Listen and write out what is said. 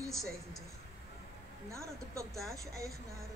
73. Nadat de plantage-eigenaren.